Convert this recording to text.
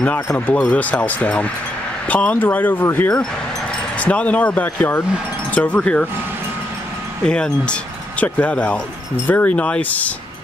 Not going to blow this house down. Pond right over here. It's not in our backyard. It's over here. And check that out. Very nice.